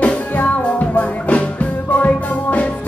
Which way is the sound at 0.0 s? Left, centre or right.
Left.